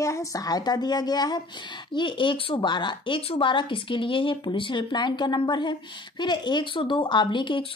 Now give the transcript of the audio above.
है, सहायता दिया गया है। ये 112 किसके लिए है? पुलिस हेल्पलाइन का नंबर है। फिर 102/